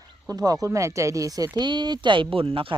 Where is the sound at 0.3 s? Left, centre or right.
Right.